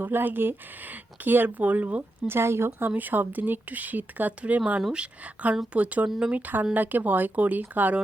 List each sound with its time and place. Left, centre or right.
0.0 s speech: right
2.2 s speech: right
2.9 s speech: right